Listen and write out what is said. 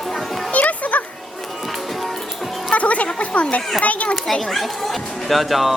이럴 수가. 나 저거 제일 갖고 싶었는데. 딸기 모찌. 딸기 모찌. 짜잔.